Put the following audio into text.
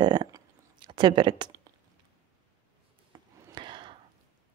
تبرد.